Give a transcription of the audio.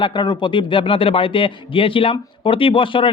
প্রদীপ দেবনাথের বাড়িতে গিয়েছিলাম। প্রতি বছরের।